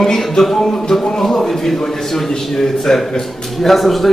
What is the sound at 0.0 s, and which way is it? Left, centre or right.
A man's voice, centre.